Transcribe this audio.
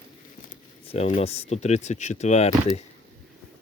Це у нас 134-й.